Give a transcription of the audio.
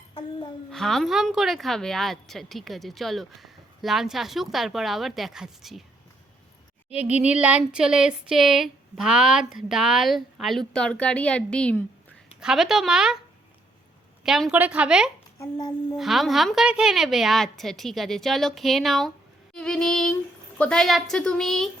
হাম হাম করে খাবে। আচ্ছা ঠিক আছে, চলো লাঞ্চ আসুক, তারপর আবার দেখাচ্ছি। এ গিনির লাঞ্চ চলে এসছে, ভাত, ডাল, আলুর তরকারি আর ডিম। খাবে তো মা? কেমন করে খাবে? হাম হাম করে খেয়ে নেবে। আচ্ছা ঠিক আছে, চলো খেয়ে নাও। ইভিনিং, কোথায় যাচ্ছ তুমি?